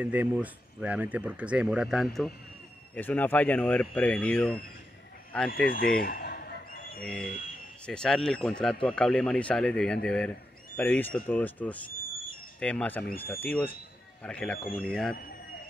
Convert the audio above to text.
Entendemos realmente por qué se demora tanto. Es una falla no haber prevenido antes de cesarle el contrato a Cable Manizales. Debían de haber previsto todos estos temas administrativos para que la comunidad